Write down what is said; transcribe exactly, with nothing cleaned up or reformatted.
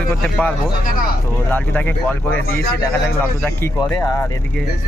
করতে পারবো। তো লালটুদাকে কল করে দিয়েছি, দেখা যাক লালটুদা কী করে। আর এদিকে।